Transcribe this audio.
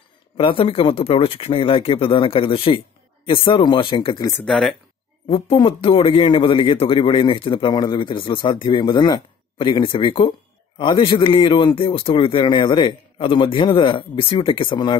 ಪ್ರಾಥಮಿಕ ಮತ್ತು ಪ್ರೌಢಶಿಕ್ಷಣ ಇಲಾಖೆ ಪ್ರಧಾನ ಕಾರ್ಯದರ್ಶಿ ಎಸ್ಆರ್ ಉಮಾಶಂಕರ್ ತಿಳಿಸಿದ್ದಾರೆ. ಉಪ್ಪು ಮತ್ತು ಅಡುಗೆ ಎಣ್ಣೆ ಬದಲಿಗೆ ತೊಗರಿಬೇಳೆಯನ್ನು ಹೆಚ್ಚಿನ ಪ್ರಮಾಣದಲ್ಲಿ ವಿತರಿಸಲು ಸಾಧ್ಯವೇ ಎಂಬುದನ್ನು ಪರಿಗಣಿಸಬೇಕು. ಆದೇಶದಲ್ಲಿ ಇರುವಂತೆ ವಸ್ತುಗಳು ವಿತರಣೆಯಾದರೆ ಅದು ಮಧ್ಯಾಹ್ನದ ಬಿಸಿಯೂಟಕ್ಕೆ ಸಮನಾಗುತ್ತದೆ.